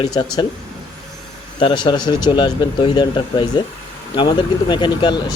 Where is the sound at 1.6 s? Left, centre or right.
Centre.